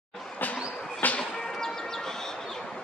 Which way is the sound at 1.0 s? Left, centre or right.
Left.